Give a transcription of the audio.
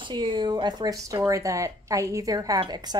To a thrift store that I either have